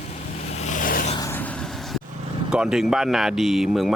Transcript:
ก่อนถึงบ้านนาดีเมืองม